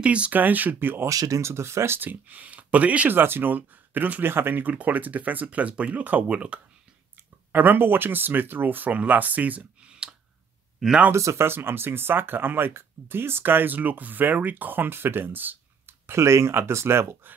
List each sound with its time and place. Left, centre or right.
0.0 s speech: right
0.4 s speech: right
1.0 s speech: right
2.0 s speech: right
3.1 s speech: right
7.5 s speech: right
9.8 s clicking: centre
11.1 s speech: right
11.4 s speech: right
16.1 s speech: right
16.5 s speech: right